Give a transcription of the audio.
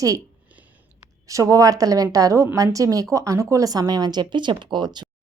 శుభవార్తలు వింటారు. మంచి మీకు అనుకూల సమయం అని చెప్పి చెప్పుకోవచ్చు.